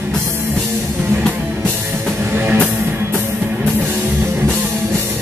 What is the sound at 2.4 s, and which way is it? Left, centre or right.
Music, right.